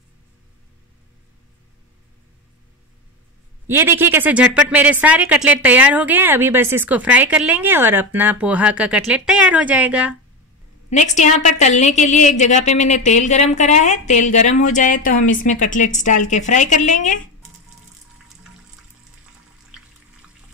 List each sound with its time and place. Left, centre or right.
3.6 s speech: centre
10.9 s a woman's voice: left